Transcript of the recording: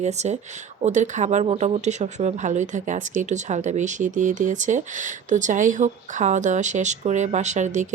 গেছে। ওদের খাবার মোটামুটি সবসময় ভালোই থাকে, আজকে একটু ঝালটা বেশি দিয়ে দিয়েছে। তো যাই হোক, খাওয়া দাওয়া শেষ করে বাসার দিকে।